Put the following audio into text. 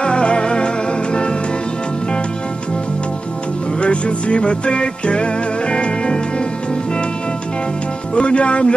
Vesh në si më teke. Unë jam.